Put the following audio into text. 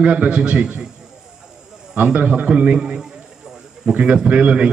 రచించి అందరి హక్కుల్ని, ముఖ్యంగా స్త్రీలని.